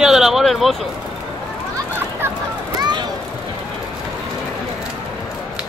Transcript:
Del amor hermoso.